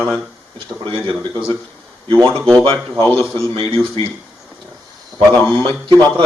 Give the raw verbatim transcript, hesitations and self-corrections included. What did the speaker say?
കാണാൻ ഇഷ്ടപ്പെടുകയും ചെയ്യുന്നു, because it you want to go back to how the film made you feel. അപ്പൊ അത് അമ്മയ്ക്ക് മാത്രമല്ല.